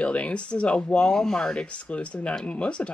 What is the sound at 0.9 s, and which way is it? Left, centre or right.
Speech, left.